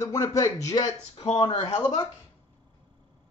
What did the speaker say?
The Winnipeg Jets, Connor Hellebuyck.